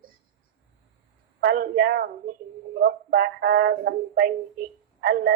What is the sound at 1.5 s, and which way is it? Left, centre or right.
Speech, right.